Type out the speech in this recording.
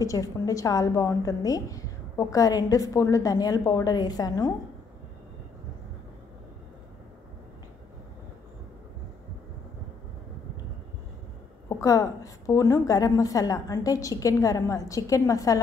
చేసుకుంటే చాలా బాగుంటుంది. ఒక 2 స్పూన్లు ధనియాల పౌడర్ వేసాను. ఒక స్పూను గరం మసాలా, అంటే చికెన్ మసాలా.